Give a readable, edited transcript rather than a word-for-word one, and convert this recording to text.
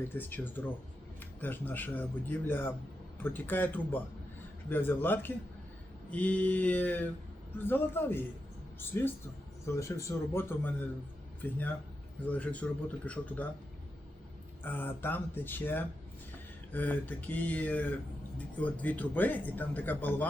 Перейтись через дорогу. Теж наша будівля, протікає труба. Щоб я взяв латки і залатав її. Звісно, залишив всю роботу, в мене фігня, залишив всю роботу, пішов туди. А там тече такі от дві труби, і там така болванка.